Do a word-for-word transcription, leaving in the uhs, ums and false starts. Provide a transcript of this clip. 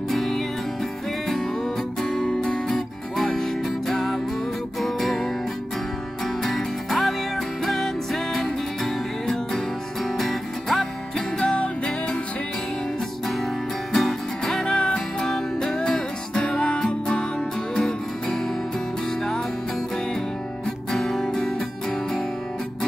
Me and the fable, watch the tower grow. Five-year plans and new deals, wrapped in golden chains. And I wonder, still I wonder, who stop the rain.